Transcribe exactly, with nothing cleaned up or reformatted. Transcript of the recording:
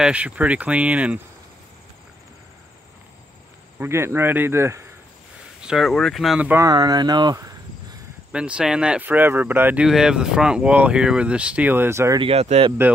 Pasture pretty clean, and we're getting ready to start working on the barn. I know I've been saying that forever, but I do have the front wall here where the steel is. I already got that built.